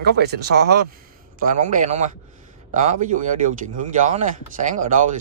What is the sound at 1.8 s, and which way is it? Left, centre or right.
A man's voice, centre.